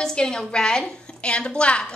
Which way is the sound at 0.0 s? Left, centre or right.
Centre.